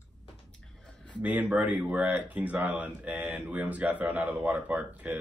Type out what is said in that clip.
Me and Brody were at Kings Island, and we almost got thrown out of the water park because